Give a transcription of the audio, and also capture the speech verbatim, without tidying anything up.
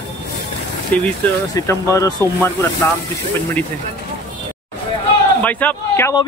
तेईस सितंबर सोमवार को रतलाम कृषि उपज मंडी से। भाई साहब, क्या भाव?